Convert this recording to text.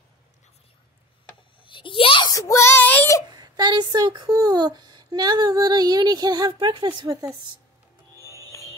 Yes, way! That is so cool. Now the little uni can have breakfast with us.